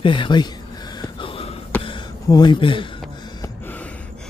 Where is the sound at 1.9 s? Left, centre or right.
Centre.